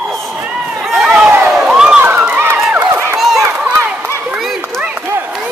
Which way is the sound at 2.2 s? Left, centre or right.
Right.